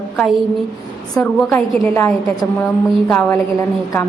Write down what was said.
काही मी सर्व काही केलेलं आहे, त्याच्यामुळं मी गावाला गेलं नाही काम.